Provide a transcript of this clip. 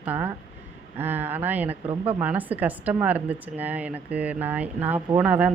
தான். ஆனால் எனக்கு ரொம்ப மனசு கஷ்டமாக இருந்துச்சுங்க. எனக்கு நான் போனால் தான்.